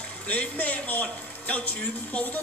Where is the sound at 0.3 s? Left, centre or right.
Left.